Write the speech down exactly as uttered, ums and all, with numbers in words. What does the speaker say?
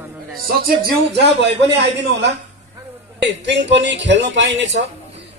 सचिवज्यू जहाँ भए पनि आइदिनु होला। पिङ पनि खेल्न पाइनेछ।